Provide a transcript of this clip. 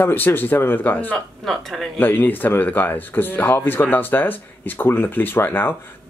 Seriously, tell me where the guy is. Not telling you. No, you need to tell me where the guy is, because Harvey's gone downstairs. He's calling the police right now.